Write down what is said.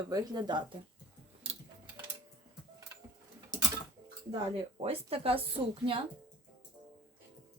Виглядати. Далі ось така сукня.